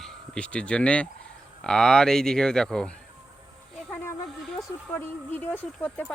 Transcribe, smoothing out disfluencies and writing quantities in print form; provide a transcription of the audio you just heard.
বৃষ্টির জন্যে। আর এই দিকেও দেখো, এখানে আমরা ভিডিও শুট করি, ভিডিও শুট করতে।